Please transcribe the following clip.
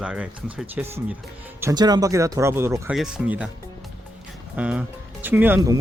나가게끔 설치했습니다. 전체를 한 바퀴 다 돌아보도록 하겠습니다. 측면.